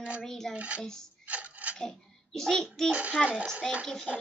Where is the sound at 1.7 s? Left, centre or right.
Centre.